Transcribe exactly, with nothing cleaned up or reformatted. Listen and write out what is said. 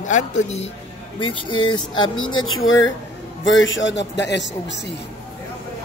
Anthony, which is a miniature version of the S O C.